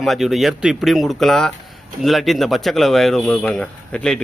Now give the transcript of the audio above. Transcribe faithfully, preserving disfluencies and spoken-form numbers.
மாற்றி விடும். எர்த்து இப்படியும் கொடுக்கலாம், இல்லாட்டி இந்த பச்சை கலர் வயரும் இருப்பாங்க ஹெட்லைட்டு.